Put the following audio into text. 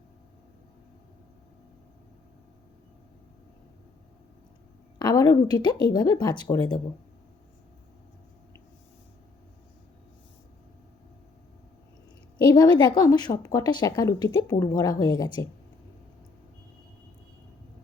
আবারও রুটিটা এইভাবে ভাঁজ করে দেব। এইভাবে দেখো আমার সব কটা সেকা রুটিতে পুর ভরা হয়ে গেছে।